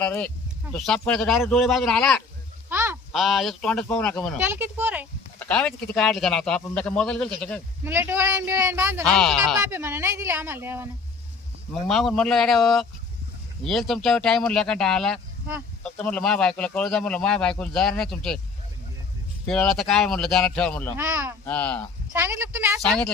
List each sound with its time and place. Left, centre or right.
0.0 s a man's voice: centre
2.6 s speech: centre
4.4 s speech: centre
5.4 s a man's voice: centre
7.9 s speech: centre
9.0 s a man's voice: centre
19.5 s a man's voice: centre
20.9 s speech: centre
21.4 s a man's voice: centre
22.1 s speech: centre